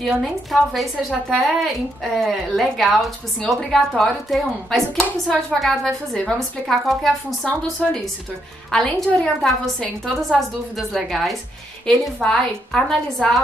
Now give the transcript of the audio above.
E eu nem talvez seja até legal, tipo assim, obrigatório ter um. Mas o que que o seu advogado vai fazer? Vamos explicar qual que é a função do solicitor. Além de orientar você em todas as dúvidas legais, ele vai analisar